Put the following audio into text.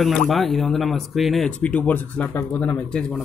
நண்பா, இது வந்து நம்ம screen HP 246 லேப்டாப்புக்கு வந்து நம்ம எக்ஸ்சேஞ்ச் பண்ண.